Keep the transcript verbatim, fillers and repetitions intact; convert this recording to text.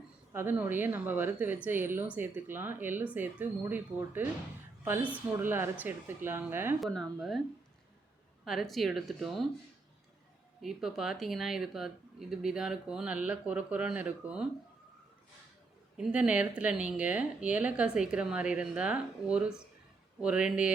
அதனுடைய நம்ம வறுத்து வச்ச எள்ளும் சேர்த்துக்கலாம். எள்ளு சேர்த்து மூடி போட்டு பல்ஸ் மூடில் அரைச்சி எடுத்துக்கலாங்க. இப்போ நாம் அரைச்சி எடுத்துட்டோம். இப்போ பார்த்தீங்கன்னா இது பா இது இப்படி தான் இருக்கும். நல்லா கொர கொரன்னு இருக்கும். இந்த நேரத்தில் நீங்கள் ஏலக்காய் சேர்க்குற மாதிரி இருந்தால் ஒரு ஒரு ரெண்டு.